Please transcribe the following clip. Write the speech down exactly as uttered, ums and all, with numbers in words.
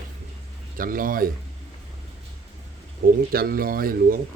จันลอย ผงจันลอยหลวง